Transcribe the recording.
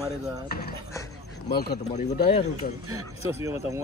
मैं खट मारी बताया शूटर। सोचियो बताऊंगा।